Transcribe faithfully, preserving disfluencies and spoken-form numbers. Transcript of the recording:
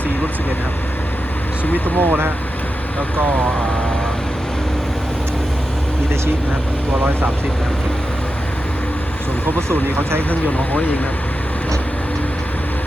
สี่รุ่น สิบเอ็ด นะครับ ซูมิโตโมนะฮะแล้วก็ ฮิตาชินะครับตัว ร้อยสามสิบ นะครับ ส่วนโคมัตสุนี่เขาใช้เครื่องยนต์ของเขาเองนะครับ